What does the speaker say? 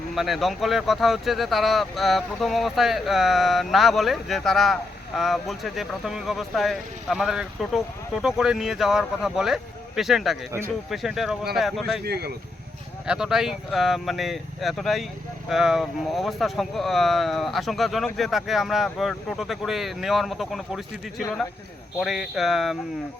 মানে দমকলের কথা হচ্ছে যে তারা প্রথম অবস্থায় না বলে যে তারা বলছে যে প্রাথমিক অবস্থায় আমাদের টোটো টোটো করে নিয়ে যাওয়ার কথা বলে পেশেন্টটাকে, কিন্তু পেশেন্টের অবস্থা এতটাই মানে এতটাই অবস্থা আশঙ্কাজনক যে তাকে আমরা টোটোতে করে নেওয়ার মতো কোনো পরিস্থিতি ছিল না। পরে।